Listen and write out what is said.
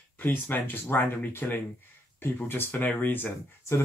Policemen just randomly killing people just for no reason. So the